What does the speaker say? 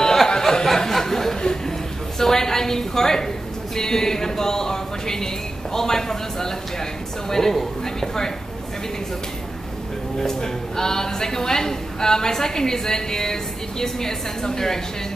So when I'm in court to play handball or for training, all my problems are left behind. So when I'm in court, everything's okay. The second one, my second reason is it gives me a sense of direction.